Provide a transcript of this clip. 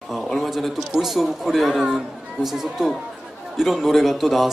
얼마 전에 또 보이스 오브 코리아라는 곳에서 또 이런 노래가 또 나왔어요.